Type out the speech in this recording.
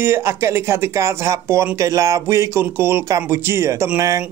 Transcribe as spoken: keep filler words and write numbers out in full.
អគ្គលេខាធិការសហព័ន្ធកីឡាវាយកូនគោលកម្ពុជាតំណាង។